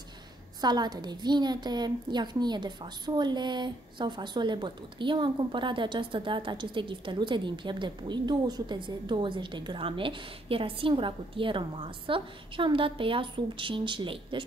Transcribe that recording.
Salată de vinete, iahnie de fasole sau fasole bătută. Eu am cumpărat de această dată aceste chifteluțe din piept de pui, 220 de grame, era singura cutie rămasă și am dat pe ea sub 5 lei. Deci